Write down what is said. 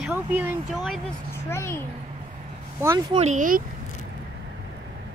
I hope you enjoy this train. 148.